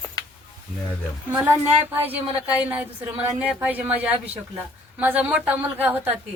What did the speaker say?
न्याय द्या. मला न्याय पाहिजे, मला काही नाही दुसरं, मला न्याय पाहिजे माझ्या अभिषेकला. माझा मोठा मुलगा होता ती.